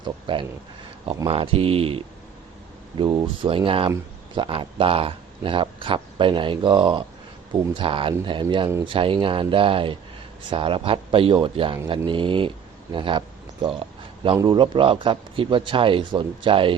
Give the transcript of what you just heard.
ตกแต่งออกมาที่ ดูสวยงามสะอาดตานะครับ ขับไปไหนก็ภูมิฐานแถมยังใช้งานได้สารพัดประโยชน์อย่างคันนี้นะครับ ก็ลองดูรอบๆครับ คิดว่าใช่สนใจ